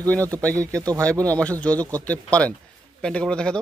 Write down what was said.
করি না, তো পাইকারি ক্রেতা ভাই বোন আমার সাথে যোগাযোগ করতে পারেন। প্যান্টের কাপড় দেখা দাও।